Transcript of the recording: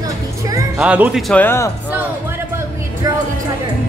No teacher. 아, no teacher야? So what about we draw each other?